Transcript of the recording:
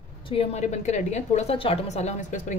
तो ये हमारे बनके रेडी है। थोड़ा सा चाट मसाला हम इस पर।